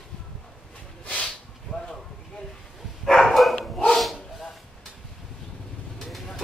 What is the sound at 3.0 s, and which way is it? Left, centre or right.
Dog, centre.